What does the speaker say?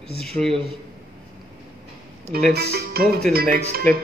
It's real. Let's move to the next clip.